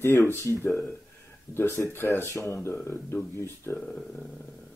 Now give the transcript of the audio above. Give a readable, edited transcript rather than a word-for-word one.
Aussi de cette création d'Auguste.